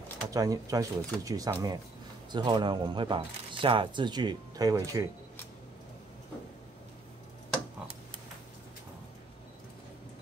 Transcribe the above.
它专属的治具上面。之后呢，我们会把下治具推回去。好。